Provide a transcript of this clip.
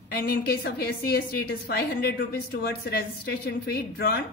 And in case of SC/ST, it is 500 rupees towards registration fee drawn.